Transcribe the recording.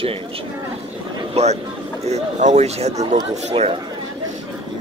Change, but it always had the local flair.